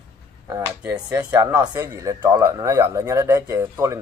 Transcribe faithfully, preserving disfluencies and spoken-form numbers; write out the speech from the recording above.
À chế xe sáng nó xe gì là trọ lợn nó giờ là như đấy chế tôi lên.